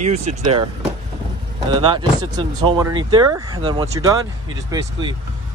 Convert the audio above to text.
Usage there. And then that just sits in its home underneath there. And then once you're done, you just basically